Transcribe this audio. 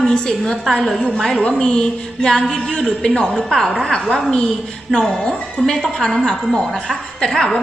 มีเศษเนื้อตายเหลืออยู่ไหมหรือว่ามียางยืดๆหรือเป็นหนองหรือเปล่า ถ้าหากว่ามีหนองคุณแม่ต้องพาน้องหาคุณหมอนะคะ แต่ถ้าหากว่า